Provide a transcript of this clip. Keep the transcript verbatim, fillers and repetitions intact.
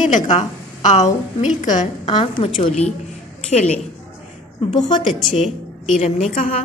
लगा, आओ मिलकर आंख मचोली खेलें। बहुत अच्छे, इरम ने कहा।